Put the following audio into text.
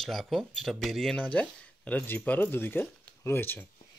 রাখো, যেটা বেরিয়ে না যায়। এটা জিপারও দুদিকে রয়েছে।